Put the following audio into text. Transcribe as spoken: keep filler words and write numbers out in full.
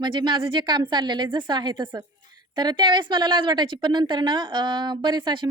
म्हणजे माझं जे काम चाललेलं आहे जसं आहे तसं. तर त्यावेळेस मला लाज वाटायची, पण नंतर ना अं, बरेच असे.